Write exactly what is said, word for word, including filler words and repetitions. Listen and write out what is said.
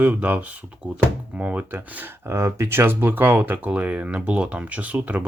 Да, в сутку, так мовити. Е, Під час блекаута, коли не було там часу, треба.